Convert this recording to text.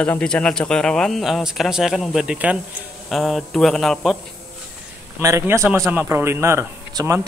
Datang di channel Joko Irawan. Sekarang saya akan membandingkan dua knalpot. Mereknya sama-sama Proliner, cuman